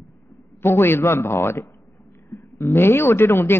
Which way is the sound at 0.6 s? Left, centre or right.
Left.